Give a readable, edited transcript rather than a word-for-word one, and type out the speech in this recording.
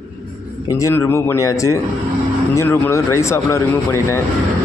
Engine remove பண்ணியாச்சு. Engine remove பண்ணது try ஷாப்லாம் remove பண்ணிட்டேன்.